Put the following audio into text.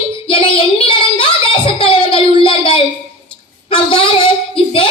என எண்ணிலடங்கா தேச தலைவர்கள் உள்ளார்கள். அவ்வாறு.